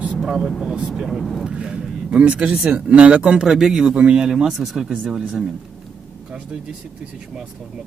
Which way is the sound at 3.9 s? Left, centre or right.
Centre.